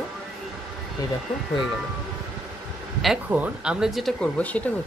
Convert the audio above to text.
এই দেখো হয়ে গেল। এখন আমরা যেটা করব সেটা হচ্ছে